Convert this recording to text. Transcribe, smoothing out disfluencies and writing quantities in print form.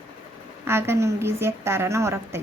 ಆಗ ನಿಮ್ಗೆ ಈಸಿಯಾಗಿ ದಾರನ ಹೊರಗೆ ತೆಗಿ.